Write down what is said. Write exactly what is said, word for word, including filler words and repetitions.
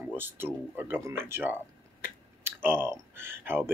Was through a government job. Um, how they.